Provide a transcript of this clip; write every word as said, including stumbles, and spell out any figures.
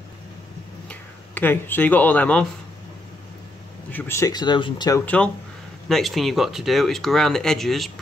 Okay, so you got all them off. There should be six of those in total. Next thing you've got to do is go around the edges.